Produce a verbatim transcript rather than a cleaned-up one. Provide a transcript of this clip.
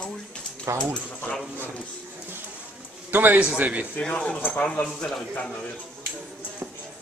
Raúl. Nos apagaron una luz. Tú me dices, David. Sí, no, que nos apagaron la luz de la ventana, a ver.